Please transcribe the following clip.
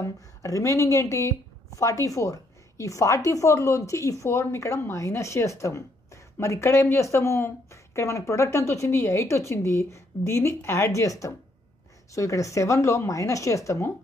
Remaining ఏంటి? 44. ఈ 44లోంచి ఈ 4ని ఇక్కడ మైనస్ చేస్తాము. మరి ఇక్కడ ఏం చేస్తాము? ఇక్కడ మనకి ప్రొడక్ట్ ఎంత వచ్చింది? 8 వచ్చింది. దీన్ని యాడ్ చేస్తాం. సో ఇక్కడ 7లో మైనస్ చేస్తాము.